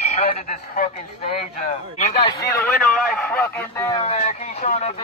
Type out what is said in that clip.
Shredded this fucking stage up. You guys see the winner right fucking there, man. Keep showing up.